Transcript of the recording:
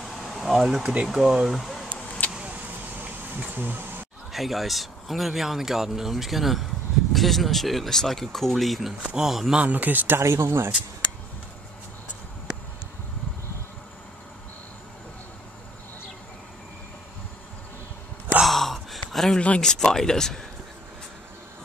Oh, look at it go. Cool. Hey guys, I'm going to be out in the garden and I'm just going to, because it's not sure, it's like a cool evening. Oh man, look at this daddy long leg. I don't like spiders.